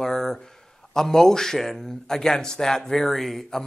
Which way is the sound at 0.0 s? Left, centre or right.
Centre.